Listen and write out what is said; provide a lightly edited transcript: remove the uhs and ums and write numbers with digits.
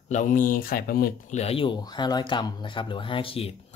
เรามีไข่ปลาหมึกเหลืออยู่ 500 กรัมนะครับ หรือว่า 5 ขีด